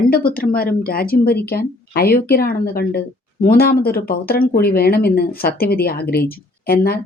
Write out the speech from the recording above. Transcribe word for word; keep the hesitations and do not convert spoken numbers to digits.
രണ്ട് പുത്രന്മാരും രാജ്യം ഭരിക്കാൻ അയോഗ്യരാണെന്ന് കണ്ട് മൂന്നാമതൊരു പൗത്രൻ കൂടി വേണമെന്ന് സത്യവതി ആഗ്രഹിച്ചു. എന്നാൽ.